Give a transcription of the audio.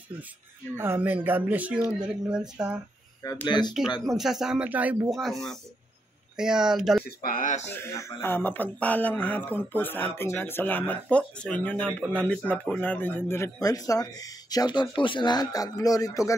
Amen. God bless you, Direk Noelsa. God bless, Brad. Magsasama tayo bukas. Oo nga po. Kaya Sis Paas. Nga pala. Mapagpalang hapon po sa ating lahat. Salamat po sa inyo na po. Na-meet na po natin si Direk Noelsa. Shoutout po sa lahat at glory to God.